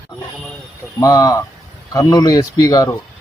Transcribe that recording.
మా కర్నూలు ఎస్పీ గారు.